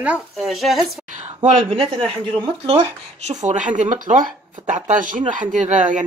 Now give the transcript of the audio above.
جاهز. Voilà البنات، أنا راح نديرو مطلوع. شوفوا راح ندير مطلوع في تاع الطاجين، راح ندير يعني.